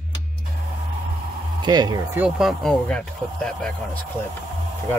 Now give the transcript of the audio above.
Okay, here, fuel pump. Oh, we're gonna have to clip that back on its clip. Forgot.